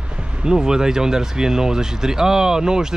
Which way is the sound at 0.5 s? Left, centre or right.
Centre.